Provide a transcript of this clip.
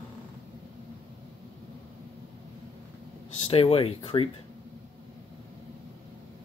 Stay away, you creep.